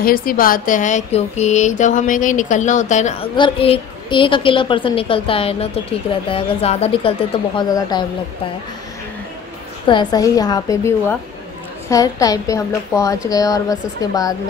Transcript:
जाहिर सी बात है, क्योंकि जब हमें कहीं निकलना होता है ना, अगर एक अकेला पर्सन निकलता है ना तो ठीक रहता है, अगर ज़्यादा निकलते तो बहुत ज़्यादा टाइम लगता है। तो ऐसा ही यहाँ पे भी हुआ। खैर टाइम पे हम लोग पहुँच गए और बस उसके बाद में।